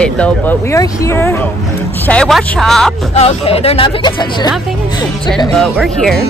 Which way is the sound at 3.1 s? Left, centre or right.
Left.